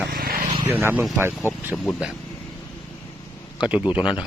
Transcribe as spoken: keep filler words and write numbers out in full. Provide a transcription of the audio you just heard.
เรื่องน้ำเรื่องไฟครบสมบูรณ์แบบ ก็จะอยู่ตรงนั้นนะครับ